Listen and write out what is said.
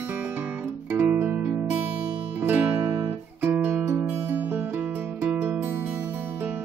(no speech)